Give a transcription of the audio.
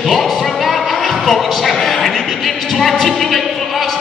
Thoughts are not our thoughts. And he begins to articulate for us.